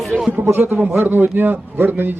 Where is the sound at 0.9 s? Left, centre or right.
Right.